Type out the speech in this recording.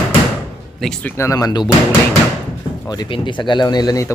Next week na naman, double uling, no? O, depende sa galaw nila nito.